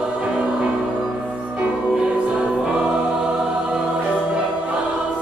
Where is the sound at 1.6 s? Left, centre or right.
Right.